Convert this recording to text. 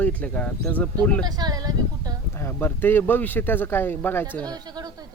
बघितलं का त्याचं पुढलं? तो कुठं शाळेला, मी कुठं? हां, बरं, ते भविष्य त्याचं काय बघायचं? त्याचं भविष्य घडवतोय.